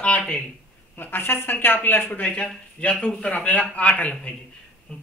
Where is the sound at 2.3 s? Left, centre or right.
Left.